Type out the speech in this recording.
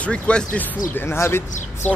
Request this food and have it for